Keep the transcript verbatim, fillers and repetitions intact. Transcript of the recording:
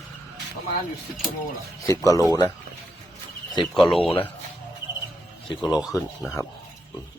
ประมาณอยู่สิบกิโลเหรอ สิบกว่าโลนะ สิบกว่าโลนะ สิบกว่าโลขึ้นนะครับ